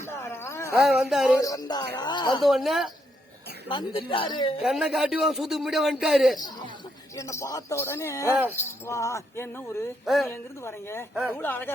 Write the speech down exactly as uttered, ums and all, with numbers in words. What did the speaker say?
ஆ, வந்தாரு. வந்தாரா? வந்த உடனே வந்துட்டாரு. கண்ணை காட்டி உன் சூத்துக்கு முன்னாடியே வந்துட்டாரு. என்ன பார்த்த உடனே, வா, என்ன ஊரு, நீ எங்க இருந்து வரீங்க, இவ்வளவு அழகா.